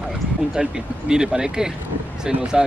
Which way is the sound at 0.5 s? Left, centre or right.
Centre.